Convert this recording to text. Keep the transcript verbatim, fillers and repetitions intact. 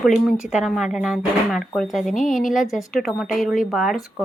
ಪುಳಿ ಮುಂಚಿ ಥರ ಮಾಡೋಣ ಅಂತೇಳಿ ಮಾಡ್ಕೊಳ್ತಾ ಇದ್ದೀನಿ. ಏನಿಲ್ಲ, ಜಸ್ಟ್ ಟೊಮೊಟೊ ಈರುಳ್ಳಿ ಬಾಡಿಸ್ಕೊಂಡು.